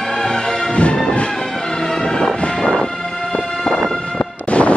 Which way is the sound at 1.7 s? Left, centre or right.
Centre.